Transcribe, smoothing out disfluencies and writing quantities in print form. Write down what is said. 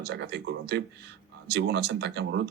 জায়গা থেকে করবেন। তো জীবন আছেন, তাকে অনুরোধ।